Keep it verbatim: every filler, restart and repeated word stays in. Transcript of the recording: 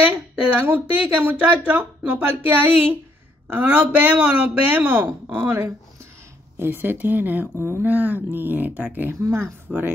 Te dan un ticket, muchacho. No parque ahí. Nos vemos, nos vemos. Ese tiene una nieta que es más fresca.